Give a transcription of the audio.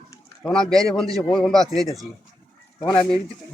তখন আমি বাইরে ফোন দিছি, কই কোন বাস্তি যাইতেছি। তখন আমি।